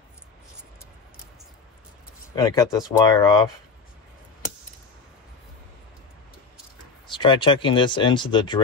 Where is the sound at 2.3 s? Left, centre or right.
Centre.